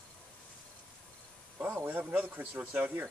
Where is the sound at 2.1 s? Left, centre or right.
Right.